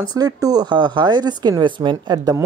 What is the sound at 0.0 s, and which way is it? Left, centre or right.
Speech, centre.